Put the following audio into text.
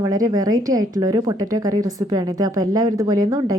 വളരെ വെറൈറ്റി ആയിട്ടുള്ളൊരു പൊട്ടറ്റോ കറി റെസിപ്പിയാണിത്. അപ്പോൾ എല്ലാവരും ഇതുപോലെയൊന്നും ഉണ്ടാക്കി.